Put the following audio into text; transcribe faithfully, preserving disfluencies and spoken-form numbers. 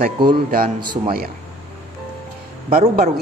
Saikul dan Sumaya. Baru-baru.